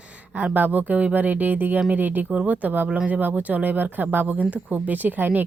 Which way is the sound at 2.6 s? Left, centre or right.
Right.